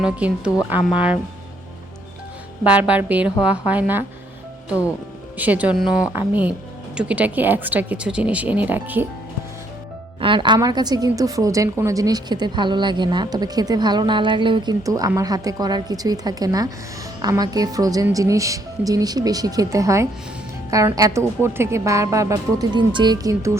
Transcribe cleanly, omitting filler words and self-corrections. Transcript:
কিন্তু আমার বারবার বের হওয়া হয় না, তো সেজন্য আমি টুকিটাকি এক্সট্রা কিছু জিনিস এনে রাখি। আর আমার কাছে কিন্তু ফ্রোজেন কোনো জিনিস খেতে ভালো লাগে না, তবে খেতে ভালো না লাগলেও কিন্তু আমার হাতে করার কিছুই থাকে না, আমাকে ফ্রোজেন জিনিসই বেশি খেতে হয়। কারণ এত উপর থেকে বারবার বা প্রতিদিন যেয়ে কিন্তু।